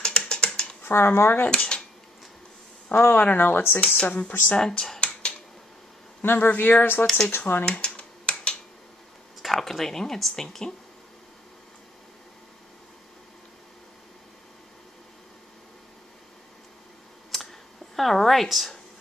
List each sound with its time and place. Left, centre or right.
0.0 s a sound: left
0.8 s speech: left
2.9 s speech: left
3.8 s speech: left
4.3 s speech: left
4.6 s speech: centre
6.2 s speech: left
7.2 s speech: left
7.8 s finger snapping: left
9.4 s speech: centre
17.3 s a sound: centre